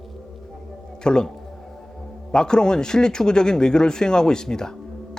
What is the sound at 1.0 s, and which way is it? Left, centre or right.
Speech, left.